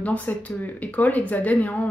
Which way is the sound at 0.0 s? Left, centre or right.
Left.